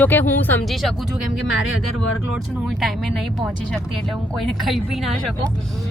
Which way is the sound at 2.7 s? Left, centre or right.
Centre.